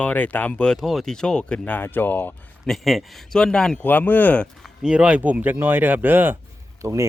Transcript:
ต่อได้ตามเบอร์โทรที่โชว์ขึ้นหน้าจอนี่ส่วนด้านขวามือมีรอยบุ่มจักหน่อยเด้อครับเด้อตรงนี้